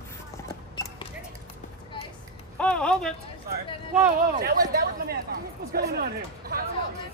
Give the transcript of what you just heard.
Oh, hold it. Sorry. Whoa, whoa. That was my man. What's going on here?